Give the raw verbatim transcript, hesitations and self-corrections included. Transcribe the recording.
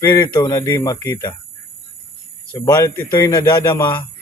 Espiritu na di makita. Subalit ito'y nadadama.